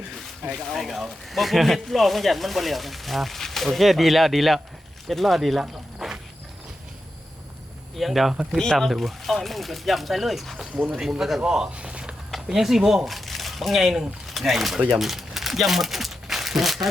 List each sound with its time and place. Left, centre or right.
0.6 s speech: centre
7.9 s speech: centre
8.5 s speech: centre
10.8 s speech: right
11.0 s speech: centre
12.5 s speech: centre